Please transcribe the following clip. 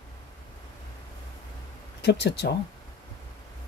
겹쳤죠.